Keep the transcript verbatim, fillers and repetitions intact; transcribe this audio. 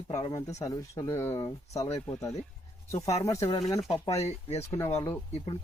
Problem అంతా solve solve అయిపోతుంది. So farmers ఎవరైనా కానీ పప్పాయి వేసుకునే వాళ్ళు ఇప్పుడు.